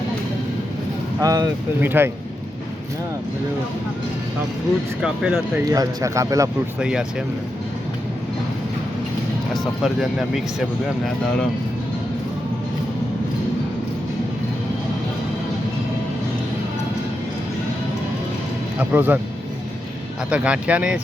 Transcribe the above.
આ મીઠાઈ. ના, પેલું આ ફ્રૂટ્સ કાપેલા તૈયાર. અચ્છા, કાપેલા ફ્રૂટ્સ તૈયાર છે એમ ને. આ સફરજન ને મિક્સ છે બધું એમ ને. આ દાડમ. આ ફ્રોઝન. આ તો ગાંઠિયા ને.